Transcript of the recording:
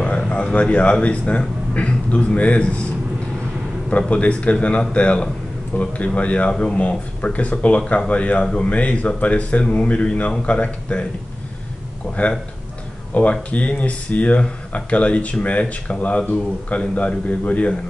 As variáveis, né, dos meses para poder escrever na tela. Coloquei variável month, porque se eu colocar variável mês vai aparecer número e não caractere, correto? Ou aqui inicia aquela aritmética lá do calendário gregoriano.